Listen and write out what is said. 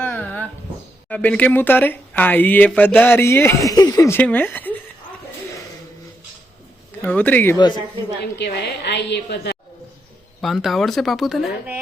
બેન કેમ ઉતારે? આઈએ પધારીએ જેમ હે. હવે ઉતરી ગઈ બસ. એમ કહેવાય આઈએ પધાર. બાંધતા આવડશે પાપુ તને?